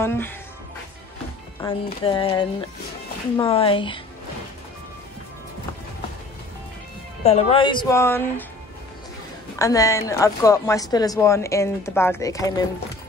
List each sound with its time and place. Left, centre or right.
0.0 s a woman's voice: centre
1.6 s a woman's voice: centre
7.2 s a woman's voice: left
9.6 s a woman's voice: centre